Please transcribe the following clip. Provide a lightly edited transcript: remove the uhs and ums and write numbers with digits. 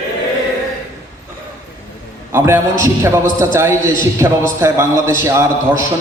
আমরা এমন শিক্ষা ব্যবস্থা চাই যে শিক্ষা ব্যবস্থায় বাংলাদেশে আর ধর্ষণ।